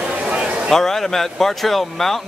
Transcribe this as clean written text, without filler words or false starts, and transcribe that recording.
All right, I'm at Barr Trail Mountain.